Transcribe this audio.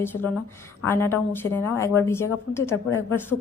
হয়েছিল না। আয়নাটাও মুছে নিলাম, একবার ভিজে কাপড় দিয়ে, তারপর একবার।